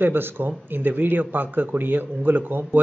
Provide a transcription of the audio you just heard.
சப்ஸ்கிரைபர்ஸ்க்கும் இந்த வீடியோ பார்க்கக்கூடிய உங்களுக்கும்.